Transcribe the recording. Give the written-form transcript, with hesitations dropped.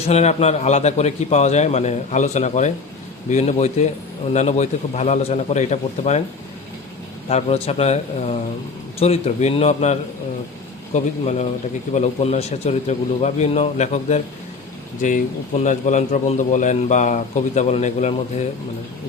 আপনার আলাদা করে কি পাওয়া যায়, মানে আলোচনা করে বিভিন্ন বইতে, অন্যান্য বইতে খুব ভালো আলোচনা করে, এটা পড়তে পারেন। তারপর হচ্ছে আপনার চরিত্র, বিভিন্ন আপনার কবি মানে ওটাকে কী বলে, উপন্যাসের চরিত্রগুলো বা বিভিন্ন লেখকদের যে উপন্যাস বলেন, প্রবন্ধ বলেন বা কবিতা বলেন, এগুলোর মধ্যে মানে।